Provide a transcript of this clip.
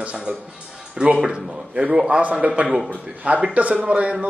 സങ്കല്പം രൂപപ്പെടുത്തുന്നത്. ആ സങ്കല്പം രൂപപ്പെടുത്തി. ഹാബിറ്റസ് എന്ന് പറയുന്നത്.